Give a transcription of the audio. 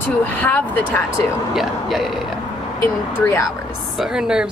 To have the tattoo. In 3 hours. But her nerves